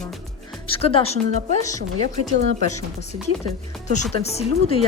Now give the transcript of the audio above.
Шкода, що не на першому, я б хотіла на першому посидіти, то що там всі люди.